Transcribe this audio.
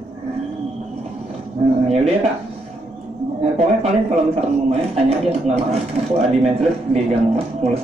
Nah, ya udah ya, Kak. Nah, pokoknya kalian kalau misalkan mau main, tanya aja nama aku Adi Mencret di Gang Mulus.